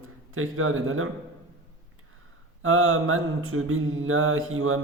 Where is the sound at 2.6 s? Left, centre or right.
Right.